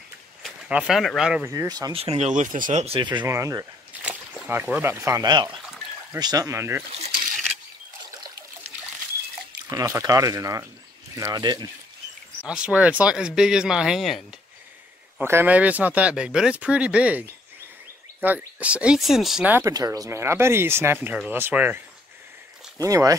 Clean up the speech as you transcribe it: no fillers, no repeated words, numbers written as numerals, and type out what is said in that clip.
I found it right over here, so I'm just going to go lift this up, see if there's one under it. Like, we're about to find out. There's something under it. I don't know if I caught it or not. No, I didn't. I swear it's like as big as my hand. Okay, maybe it's not that big, but it's pretty big. Like, eats some snapping turtles, man. I bet he eats snapping turtles, I swear. Anyway.